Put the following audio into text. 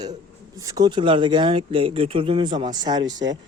Scooter'larda genellikle götürdüğümüz zaman servise.